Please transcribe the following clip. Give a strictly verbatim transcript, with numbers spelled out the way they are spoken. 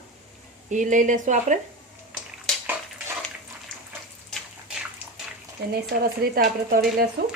એ લઈ લેશું આપણે. એને સરસ રીતે આપણે તળી લેશું.